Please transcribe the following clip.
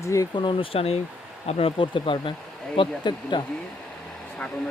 যে কোনো অনুষ্ঠানেই আপনারা পরতে পারবেন। প্রত্যেকটা।